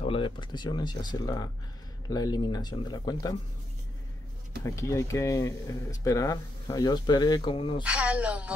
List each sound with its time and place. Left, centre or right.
0.0 s speech: left
4.6 s speech: centre
7.8 s a woman's voice: centre